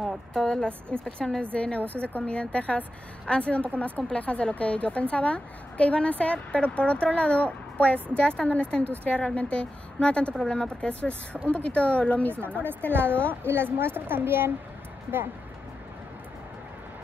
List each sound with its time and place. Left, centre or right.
0.3 s a woman's voice: centre
12.9 s a child's voice: right